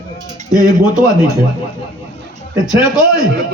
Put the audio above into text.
એ ગોતવા નીકળે કે છે કોઈ?